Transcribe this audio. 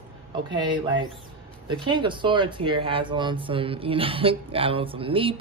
Okay, like the King of Swords here has on some, you know, got on some knee